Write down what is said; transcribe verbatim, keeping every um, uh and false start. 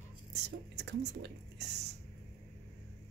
So it comes like this.